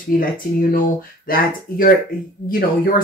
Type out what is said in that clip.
Be letting you know that your